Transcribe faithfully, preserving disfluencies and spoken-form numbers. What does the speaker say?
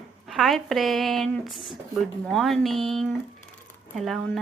Hi friends, good morning. ఎలా ఉన్నారు?